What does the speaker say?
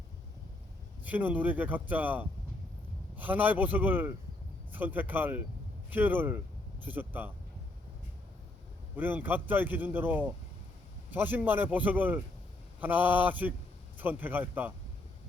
신은 우리에게 각자 하나의 보석을 선택할 기회를 주셨다. 우리는 각자의 기준대로 자신만의 보석을 하나씩 선택하였다.